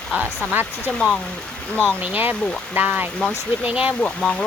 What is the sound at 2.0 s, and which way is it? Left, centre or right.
Speech, right.